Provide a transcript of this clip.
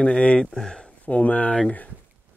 8, full mag.